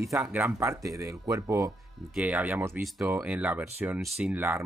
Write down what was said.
Gran parte del cuerpo que habíamos visto en la versión sin la